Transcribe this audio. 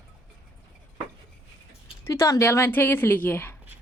তুই তো ডেল মারি থেকে গেছিলি কি?